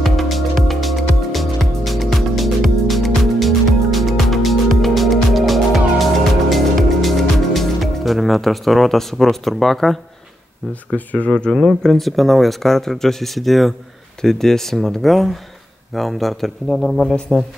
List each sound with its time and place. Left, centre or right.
0.0 s music: centre
10.9 s speech: left
11.2 s speech: left
11.5 s speech: centre